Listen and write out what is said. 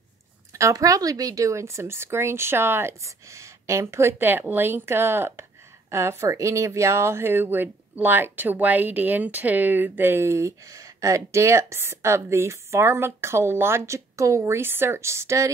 I'll probably be doing some screenshots and put that link up for any of y'all who would like to wade into the depths of the pharmacological research study.